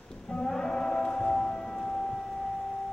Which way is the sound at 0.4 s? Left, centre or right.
Centre.